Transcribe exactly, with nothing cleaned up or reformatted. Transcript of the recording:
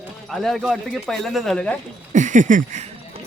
आल्यासारखं वाटतं की पहिल्यांदा झालं काय.